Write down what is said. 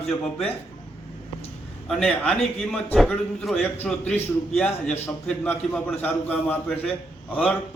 છે પપે. અને આની કિંમત છે ખેડૂત મિત્રો 130 રૂપિયા, જે સફેદ માખીમાં પણ સારું કામ આપે છે. હર.